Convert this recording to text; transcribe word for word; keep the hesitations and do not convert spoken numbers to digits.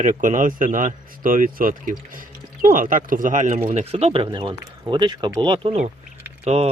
Переконався на сто відсотків. Ну, а так то в загальному в них все добре, в них вон водичка, болото, ну, то.